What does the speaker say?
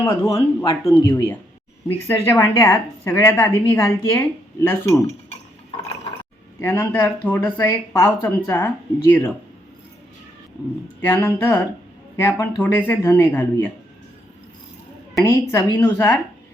मधून वाटून घेऊया. मिक्सरच्या भांड्यात सगळ्यात आधी मी घालते लसूण, त्यानंतर थोडंसं एक पाव चमचा जिरं, त्यानंतर हे आपण थोडेसे धने घालूया आणि चवीनुसार.